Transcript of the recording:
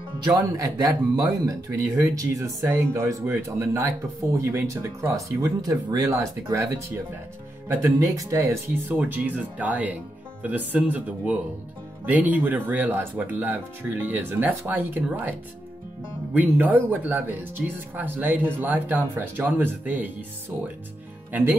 John, at that moment, when he heard Jesus saying those words on the night before he went to the cross, he wouldn't have realized the gravity of that. But the next day, as he saw Jesus dying for the sins of the world, then he would have realized what love truly is. And that's why he can write. We know what love is. Jesus Christ laid his life down for us. John was there. He saw it. And then